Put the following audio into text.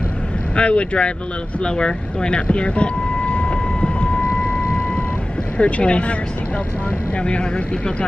I would drive a little slower going up here, but her choice. We don't have our seatbelts on. Yeah, we don't have our seatbelts on.